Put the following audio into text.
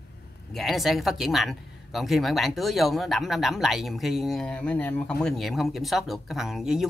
Rễ nó sẽ phát triển mạnh. Còn khi mà các bạn tưới vô nó đẫm đẫm đẫm lầy, nhiều khi mấy anh em không có kinh nghiệm, không kiểm soát được cái phần dưới.